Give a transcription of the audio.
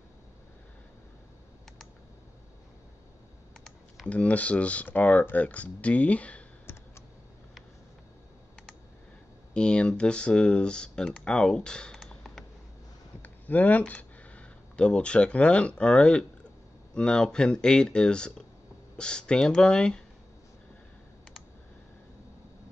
Then this is RXD. And this is an out. That. Double check that. All right. Now pin 8 is standby.